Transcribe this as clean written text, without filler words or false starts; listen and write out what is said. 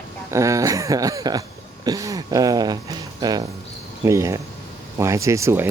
นี่ฮะ ไม้สวยๆ